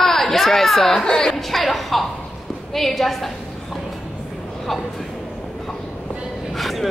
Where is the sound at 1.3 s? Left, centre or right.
Centre.